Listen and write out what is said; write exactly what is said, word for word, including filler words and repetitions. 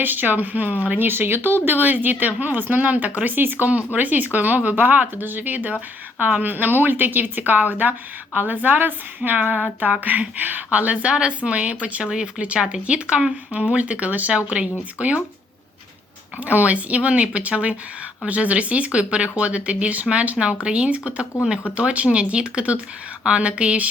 Що м, раніше Ютуб дивились діти, ну, в основному так російськом, російською мовою багато дуже відео, а, м, мультиків цікавих, да? Але зараз, а, так, але зараз ми почали включати діткам мультики лише українською. Ось, і вони почали вже з російської переходити більш-менш на українську таку, у них оточення, дітки тут а, на Київщині.